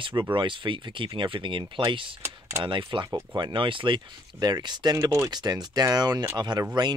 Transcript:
Rubberised feet for keeping everything in place, and they flap up quite nicely. They're extendable, extends down. I've had a range